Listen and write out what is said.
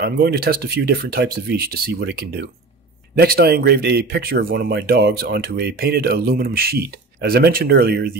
I'm going to test a few different types of each to see what it can do. Next, I engraved a picture of one of my dogs onto a painted aluminum sheet. As I mentioned earlier, the